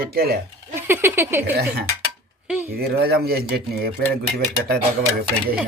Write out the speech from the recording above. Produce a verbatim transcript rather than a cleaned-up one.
చట్నీలే. ఇది రోజమ్మ చేసిన చట్నీ. ఎప్పుడైనా గుర్తుపెట్టుకుంటా, దొంగ ఎప్పుడైనా చేసిన.